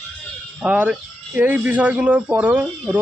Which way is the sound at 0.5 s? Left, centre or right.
Right.